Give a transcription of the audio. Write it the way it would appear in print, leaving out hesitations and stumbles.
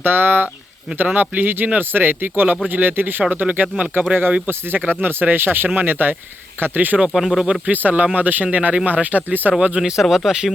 आता मित्रांनो, आपली ही जी नर्सरी आहे ती कोल्हापूर जिल्ह्यातील शाडो तालुक्यात मलकापूर या गावी 35 एकरात नर्सरी आहे. शासन मान्यता आहे. खात्रीशीर रोपांबरोबर फ्री सल्ला मार्गदर्शन देणारी महाराष्ट्रातली सर्वात जुनी, सर्वात अशी.